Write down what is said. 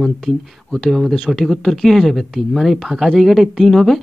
3। অতএব আমাদের সঠিক উত্তর কী হয়ে যাবে? 3। মানে এই ফাঁকা জায়গাটায় 3 হবে।